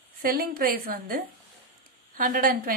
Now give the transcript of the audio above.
Selling price வந்து 120.